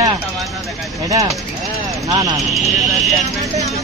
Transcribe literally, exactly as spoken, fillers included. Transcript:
এটা না না না।